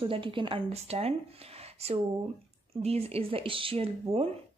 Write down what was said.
So that you can understand. So this is the ischial bone.